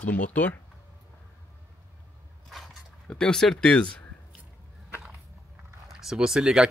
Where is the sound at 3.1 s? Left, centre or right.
Centre.